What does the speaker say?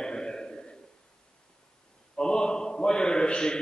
Megvezettük. A ma Magyar Örökség.